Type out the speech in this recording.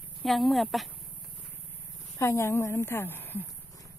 ย่างเมือปะ พาย่างเมือนำทาง